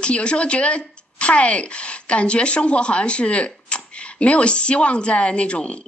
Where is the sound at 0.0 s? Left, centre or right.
Left.